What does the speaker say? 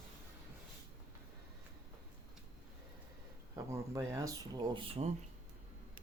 Hamurum bayağı sulu olsun.